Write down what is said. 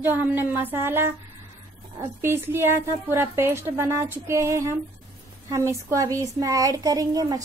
जो हमने मसाला पीस लिया था, पूरा पेस्ट बना चुके हैं हम। इसको अभी इसमें ऐड करेंगे।